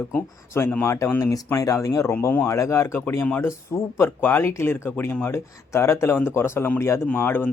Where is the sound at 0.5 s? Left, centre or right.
Left.